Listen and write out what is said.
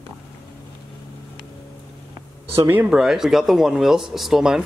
So me and Bryce, we got the Onewheels, stole mine.